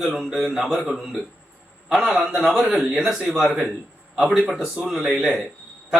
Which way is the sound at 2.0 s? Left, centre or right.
Centre.